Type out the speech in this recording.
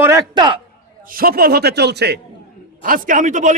একটা সফল হতে চলছে। আজকে আমি তো বলি।